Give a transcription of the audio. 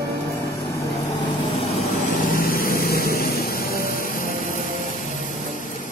(no speech)